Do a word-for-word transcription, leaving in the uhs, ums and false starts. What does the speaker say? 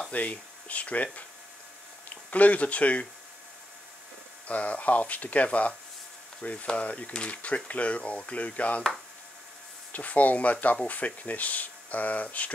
The strip, glue the two uh, halves together with, uh, you can use prick glue or glue gun to form a double thickness uh, strip.